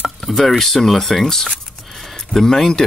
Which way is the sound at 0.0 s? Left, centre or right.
Centre.